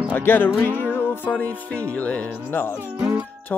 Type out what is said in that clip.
I get a real funny feeling not.